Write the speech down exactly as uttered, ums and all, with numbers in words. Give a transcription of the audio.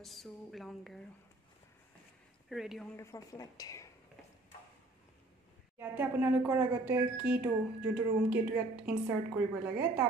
চ' ওলাওঁগৈ আৰু ready হওঁগৈ for flight. ইয়াতে আপোনালোকৰ আগতে কিটো, যোনটো ৰুম কিটো ইয়াত ইনচাৰ্ট কৰিব লাগে। তাৰ।